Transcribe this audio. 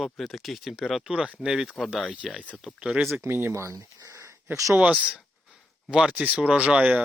При таких температурах не відкладають яйця, тобто ризик мінімальний. Якщо у вас вартість урожаю